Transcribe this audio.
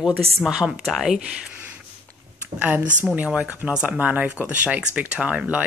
Well, this is my hump day. This morning I woke up and I was like, man, I've got the shakes big time.